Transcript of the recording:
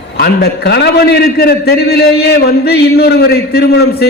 அந்த கணவன் இருக்கிற தெருவிலேயே வந்து இன்னொருவரை திருமணம்.